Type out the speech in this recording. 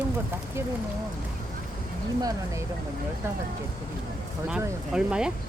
이런 거 낱개로는 2만 원에 이런 건 15개 드리고 더 줘요. 얼마야?